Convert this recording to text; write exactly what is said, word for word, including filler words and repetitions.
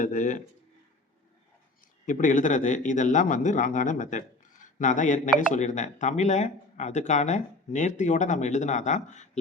இப்படி எழுதுறது, இதெல்லாம் வந்து ராங்கான மெத்தட். நான் தான் ஏற்கனவே சொல்லியிருந்தேன், தமிழை அதுக்கான நேர்த்தியோடு நம்ம எழுதுனாதான்.